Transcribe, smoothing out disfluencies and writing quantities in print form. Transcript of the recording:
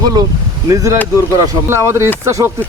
গুলো নিজেরাই দূর করা সম্ভব। আমাদের ইচ্ছা শক্তি।